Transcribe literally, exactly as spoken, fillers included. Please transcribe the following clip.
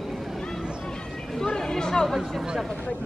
Кто разрешал вообще сюда подходить?